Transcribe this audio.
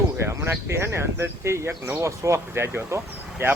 છે, હમણાંથી હે ને અંદરથી એક નવો શોખ જાગ્યો હતો કે.